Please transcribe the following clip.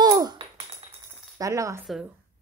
날라갔어요.